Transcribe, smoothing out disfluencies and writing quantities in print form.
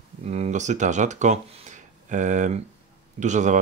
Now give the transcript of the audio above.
Dosyta rzadko. Duża